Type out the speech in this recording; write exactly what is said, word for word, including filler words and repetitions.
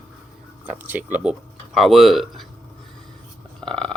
ครับเช็คระบบ power.